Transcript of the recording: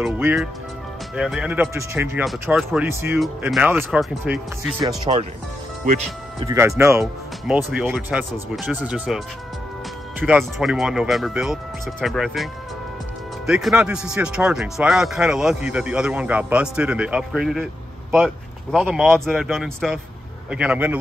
Little weird. And they ended up just changing out the ChargePort ECU, and now this car can take CCS charging, which, if you guys know, most of the older Teslas, which this is just a 2021 November build, September I think, they could not do CCS charging. So I got kind of lucky that the other one got busted and they upgraded it. But with all the mods that I've done and stuff, again, I'm gonna